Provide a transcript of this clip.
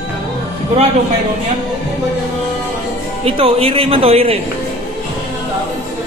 Sigurado mayroon yan. Ito, ire man to, ire.